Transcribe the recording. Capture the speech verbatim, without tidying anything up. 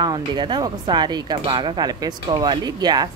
ఉంది కదా, ఒకసారి ఇక బాగా కలిపేసుకోవాలి. గ్యాస్.